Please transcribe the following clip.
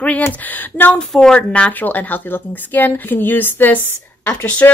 Ingredients, known for natural and healthy looking skin. You can use this after